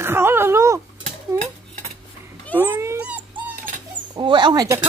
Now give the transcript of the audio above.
เขาเหรอลูก โอ้ย เอาให้จะเข